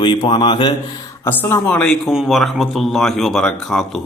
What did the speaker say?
வைப்பானாக. அஸ்ஸலாமு அலைக்கும் வரஹ்மத்துல்லாஹி வபரகாத்துஹு.